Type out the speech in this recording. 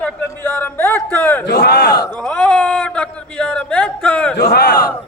Doctor BR Ambedkar Johar. Johar doctor BR Ambedkar. Johar.